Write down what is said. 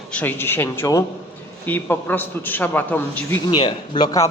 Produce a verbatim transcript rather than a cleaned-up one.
sześćdziesięciu i po prostu trzeba tą dźwignię blokadę.